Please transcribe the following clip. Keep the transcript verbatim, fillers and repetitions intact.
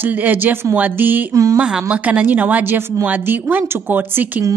Jeff Mwathi mom kana nyina wa Jeff Mwathi went to court seeking.